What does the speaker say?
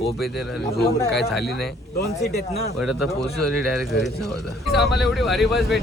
झोप येते ना, झोप काय झाली नाही. दोन सीट आहेत ना. पण आता पोहोचू आणि डायरेक्ट घरीच जाऊ आता. आम्हाला एवढी भारी बस भेट.